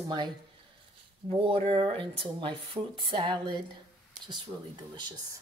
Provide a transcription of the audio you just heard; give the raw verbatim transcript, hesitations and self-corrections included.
My water, into my fruit salad. Just really delicious.